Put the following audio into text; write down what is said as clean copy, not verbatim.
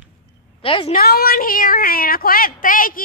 There's no one here, Hannah. Quit faking.